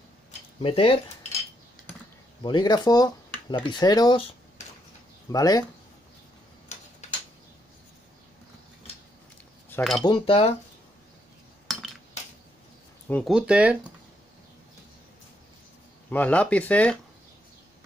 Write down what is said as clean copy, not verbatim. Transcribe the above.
Meter bolígrafo, lapiceros, ¿vale? Sacapunta, un cúter, más lápices.